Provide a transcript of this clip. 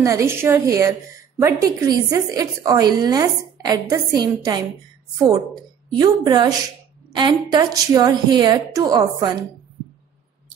Nourish your hair but decreases its oiliness at the same time. Fourth, you brush and touch your hair too often.